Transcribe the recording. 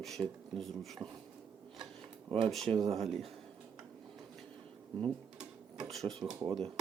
Вообще незручно. Вообще взагалі. Ну, щось виходить.